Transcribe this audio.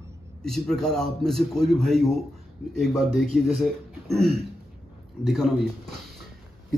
इसी प्रकार आप में से कोई भी भाई हो, एक बार देखिए, जैसे दिखाना भैया।